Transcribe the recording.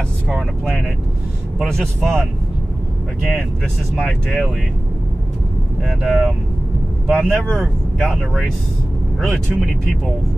Fastest car on the planet, but it's just fun. Again, this is my daily, and but I've never gotten to race really too many people.